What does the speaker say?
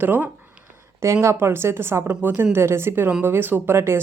தேங்காய் பால் சேர்த்து சாப்பிடும்போது இந்த ரெசிபி ரொம்பவே சூப்பராக டேஸ்ட்.